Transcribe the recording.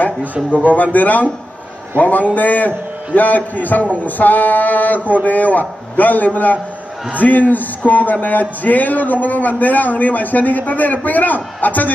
Gisimgipa manderang, uamangde ia ki·sang nongsakode wa·galemina jeans-ko ganaia, jail-o donggipa manderang angni ma·siani gitade ripengrang. Acha.